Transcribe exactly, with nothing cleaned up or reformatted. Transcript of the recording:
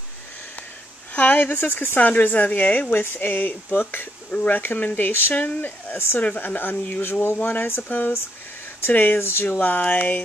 Hi, this is Cassandra Xavier with a book recommendation, sort of an unusual one, I suppose. Today is July.